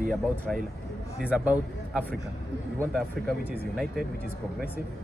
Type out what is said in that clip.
About Raila. It is about Africa. We want Africa which is united, which is progressive.